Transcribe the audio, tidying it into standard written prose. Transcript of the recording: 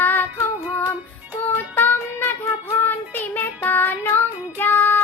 ข้าวหอม ครูต้อมณัฐพรตี้เมตต๋าน้องจา